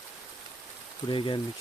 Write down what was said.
Buraya gelmek.